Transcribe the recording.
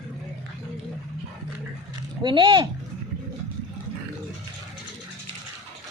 Winnie!